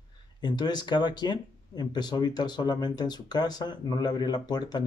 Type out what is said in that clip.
Entonces cada quien empezó a habitar solamente en su casa, no le abría la puerta a